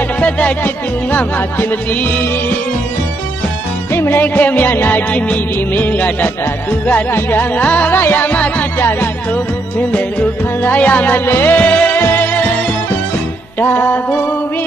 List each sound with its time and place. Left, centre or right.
0.2 s music: centre
3.9 s music: left
10.6 s music: centre
13.6 s music: left